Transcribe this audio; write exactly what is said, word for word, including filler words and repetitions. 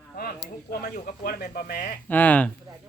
อ้อมสิฮุบกลัวมาอยู่กับผัวแล้วแม่นบ่แม่ อ่า